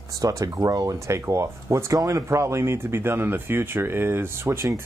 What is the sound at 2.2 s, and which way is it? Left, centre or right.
Speech, right.